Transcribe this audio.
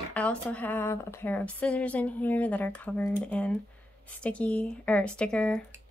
I also have a pair of scissors in here that are covered in sticker.